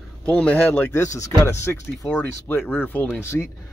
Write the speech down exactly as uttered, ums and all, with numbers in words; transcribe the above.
Pulling ahead like this, it's got a sixty forty split rear folding seat.